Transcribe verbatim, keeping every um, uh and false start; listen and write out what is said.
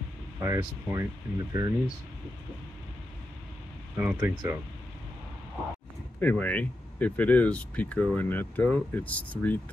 Highest point in the Pyrenees? I don't think so. Anyway, if it is Pico Aneto, it's three